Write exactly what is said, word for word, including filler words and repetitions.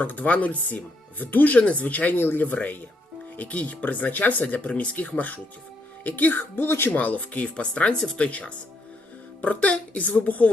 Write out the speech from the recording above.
два нуль сім в дуже незвичайній лівреї, який призначався для приміських маршрутів, яких було чимало в Київпастрансі в той час. Проте із вибуховою